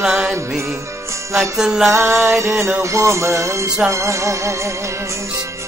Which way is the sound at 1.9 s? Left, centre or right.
Right.